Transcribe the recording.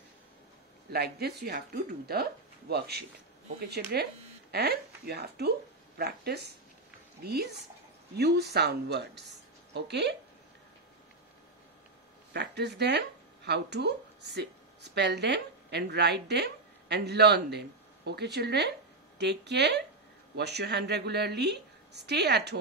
Like this you have to do the worksheet. Okay children, and you have to practice these U sound words. Okay, practice them, how to spell them and write them and learn them. Okay children, take care, wash your hand regularly, stay at home.